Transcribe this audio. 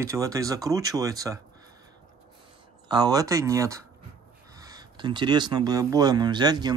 В этой закручивается, а в этой нет. Вот интересно бы обоим взять.